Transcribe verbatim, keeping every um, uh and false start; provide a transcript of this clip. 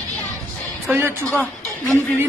졸려 죽어. 눈 비비.